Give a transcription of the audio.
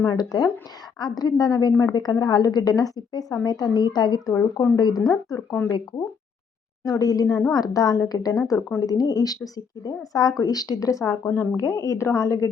ಮಾಡುತ್ತೆ. ಆದ್ದರಿಂದ ನಾವೇನು ಮಾಡಬೇಕಂದ್ರೆ ಆಲೂಗೆಡ್ಡೆನ ಸಿಪ್ಪೆ ಸಮೇತ ನೀಟಾಗಿ ತೊಳ್ಕೊಂಡು ಇದನ್ನು ತುರ್ಕೊಬೇಕು. ನೋಡಿ, ಇಲ್ಲಿ ನಾನು ಅರ್ಧ ಆಲೂಗೆಡ್ಡೆನ ತುರ್ಕೊಂಡಿದ್ದೀನಿ. ಇಷ್ಟು ಸಿಕ್ಕಿದೆ, ಸಾಕು. ಇಷ್ಟಿದ್ರೆ ಸಾಕು ನಮಗೆ. ಇದ್ರ ಆಲೂಗೆಡ್ಡೆ.